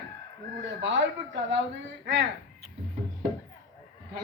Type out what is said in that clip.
உன்னுடைய வாழ்வுக்கு அதாவது.